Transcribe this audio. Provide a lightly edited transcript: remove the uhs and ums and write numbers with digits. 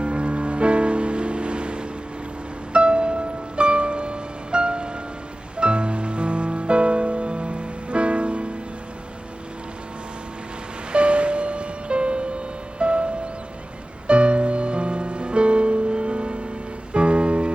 (no speech)